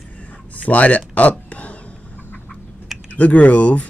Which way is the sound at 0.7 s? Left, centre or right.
Left.